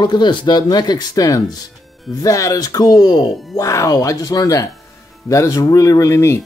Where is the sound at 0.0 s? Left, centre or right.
Left.